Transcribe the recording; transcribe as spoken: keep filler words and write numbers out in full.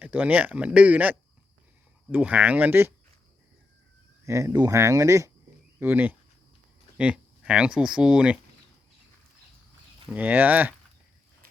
ไอตัวเนี้ยมันดื้อนะ ดูหางมันดิ เนี่ยดูหางมันดิ ดูนี่ นี่หางฟูฟูๆนี่ เนี่ย